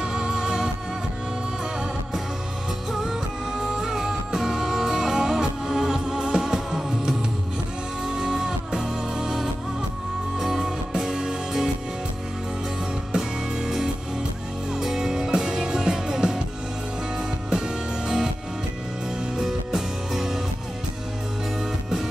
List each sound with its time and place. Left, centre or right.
0.0 s music: centre
2.9 s music: centre
8.2 s music: centre
13.1 s music: centre
17.5 s music: centre
19.3 s music: centre